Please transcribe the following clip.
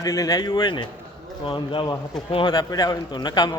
લઈને આવ્યું હોય ને તો આમ જવા હતું ખોહતા પડ્યા હોય ને તો નકામા.